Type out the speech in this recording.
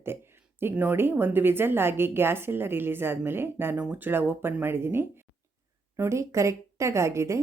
ಈಗ ನೋಡಿ, ಒಂದು ವಿಸಲ್ ಆಗಿ ಗ್ಯಾಸೆಲ್ಲ ರಿಲೀಸ್ ಆದಮೇಲೆ ನಾನು ಮುಚ್ಚಳ ಓಪನ್ ಮಾಡಿದ್ದೀನಿ. ನೋಡಿ, ಕರೆಕ್ಟಾಗಿ ಆಗಿದೆ.